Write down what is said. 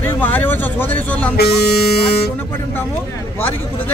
మా ఆర్యవైశ్య సోదరి సోదరులు అందరూ వారికి రుణపడి ఉంటాము. వారికి.